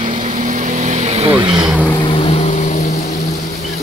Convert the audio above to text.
Xoş.